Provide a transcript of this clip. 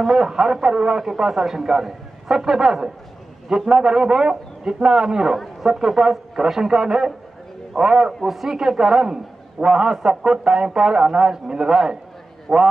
में हर परिवार के पास राशन कार्ड है, सबके पास है, जितना गरीब हो जितना अमीर हो, सबके पास राशन कार्ड है और उसी के कारण वहाँ सबको टाइम पर अनाज मिल रहा है। वहाँ।